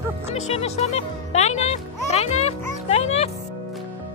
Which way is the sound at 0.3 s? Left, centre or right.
Centre.